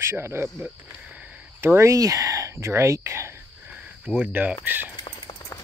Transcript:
Shot up, but 3 Drake wood ducks.